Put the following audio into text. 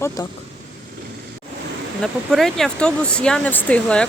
Отак. На попередній автобус я не встигла. Я